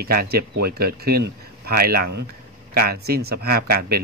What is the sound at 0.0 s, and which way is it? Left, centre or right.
Speech, right.